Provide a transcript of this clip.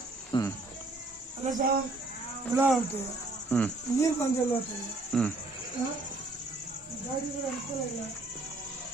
ಅಲ್ಲ ಸರ್, ಹುಳ ಉಂಟು. ನೀರು ಬಂದೆಲ್ಲ ಹೋಗ್ತದೆ. ಗಾಡಿ ಕೂಡ ಅನುಕೂಲ ಇಲ್ಲ.